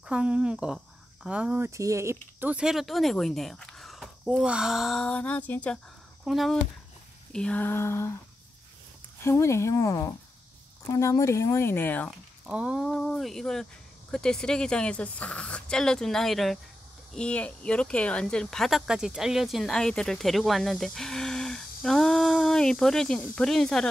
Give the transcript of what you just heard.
콩고. 아, 뒤에 잎 또 새로 또 내고 있네요. 우와, 나 진짜 콩나물, 이야, 행운이 행운. 콩나물이 행운이네요. 이걸 그때 쓰레기장에서 싹 잘라준 아이를 요렇게 완전 바닥까지 잘려진 아이들을 데리고 왔는데, 아, 이 버린 사람.